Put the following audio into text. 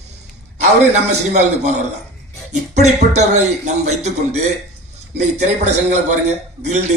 அவரு நம்ம சினிமாவிலிருந்து போனவர் தான். இப்படிப்பட்டவர்களை நாம் வைத்துக் கொண்டு இன்னைக்கு திரைப்பட சங்கங்களை பாருங்க, கில்டு.